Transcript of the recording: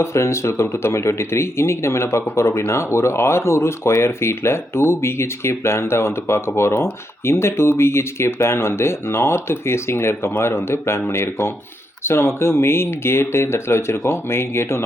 Friends, welcome to Tamil 23. இன்றைக்கி நம்ம என்ன பார்க்க போகிறோம் அப்படின்னா, ஒரு 600 ஸ்கொயர் ஃபீட்டில் 2 BHK plan தான் வந்து பார்க்க போகிறோம். இந்த 2 BHK plan வந்து நார்த் ஃபேஸிங்கில் இருக்க மாதிரி வந்து பிளான் பண்ணியிருக்கோம். ஸோ நமக்கு மெயின் கேட்டு இந்த இடத்துல வச்சுருக்கோம். மெயின் கேட்டும்.